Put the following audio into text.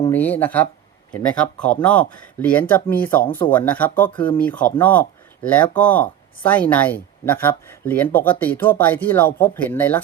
รงนี้นะครับ เห็นไหมครับ ขอบนอกเหรียญจะมี2ส่วนนะครับ ก็คือมีขอบนอกแล้วก็ไส้ในนะครับ เหรียญปกติทั่วไปที่เราพบเห็นในลัก